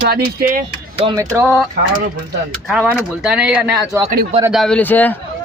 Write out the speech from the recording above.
સ્વાદિષ્ટ છે. તો મિત્રો, ખાવાનું ભૂલતા નહીં. ખાવાનું ભૂલતા નહીં અને આ ચોકડી ઉપર જ આવેલું છે.